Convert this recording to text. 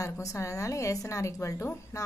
இருக்கும். ஸோ அதனால் less than or equal to நான்.